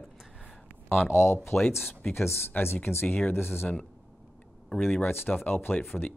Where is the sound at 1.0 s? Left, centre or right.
Left.